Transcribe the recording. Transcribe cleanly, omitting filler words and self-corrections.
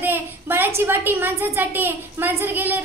बाळाची वाटी माणसासाठी, मांजर गेले.